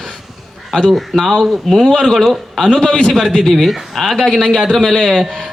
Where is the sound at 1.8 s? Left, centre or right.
Left.